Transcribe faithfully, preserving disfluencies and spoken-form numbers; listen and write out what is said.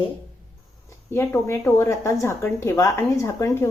या टोमॅटोवर आता झाकण ठेवा आणि झाकण ठेवून.